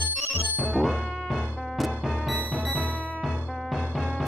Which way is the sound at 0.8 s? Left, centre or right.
Centre.